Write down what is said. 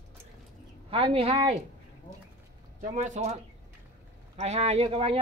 22 cho mã số 22 nhé các bác nhé.